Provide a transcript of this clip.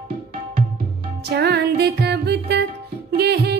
चांद कब तक गहने।